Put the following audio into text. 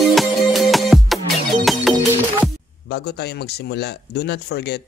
Bago tayo magsimula, do not forget